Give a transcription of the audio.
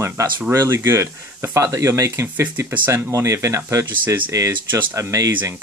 That's really good. The fact that you're making 50% money of in-app purchases is just amazing.